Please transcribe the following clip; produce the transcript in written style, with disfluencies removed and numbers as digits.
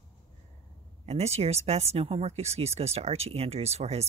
And this year's best no homework excuse goes to Archie Andrews for his